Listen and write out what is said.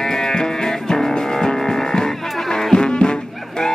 (no speech)